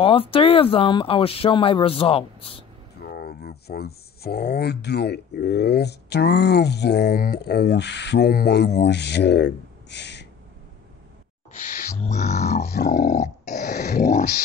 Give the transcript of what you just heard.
All three of them, I will show my results. God, if I finally get all three of them, I will show my results.